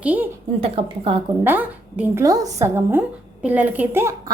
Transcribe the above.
ఇంత కప్పు కాకుండా దీంట్లో సగము, పిల్లలకైతే.